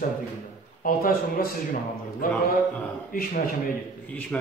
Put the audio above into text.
Müstəntiqində. 6 ay sonra sizi günahlandırdılar və iş məhkəməyə getdi. İş.